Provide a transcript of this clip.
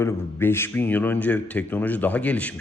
Böyle 5000 yıl önce teknoloji daha gelişmiş.